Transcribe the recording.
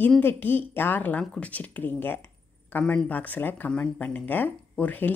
இந்த டீ யாரெல்லாம் குடிச்சிருக்கிறீங்க? கமெண்ட் பாக்ஸில் கமெண்ட் பண்ணுங்கள். ஒரு.